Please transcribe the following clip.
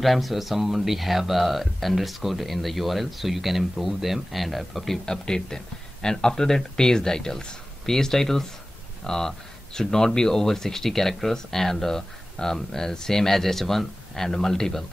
Sometimes somebody have a underscore in the URL, so you can improve them and update them. And after that, page titles. Page titles should not be over 60 characters and same as H1 and multiple.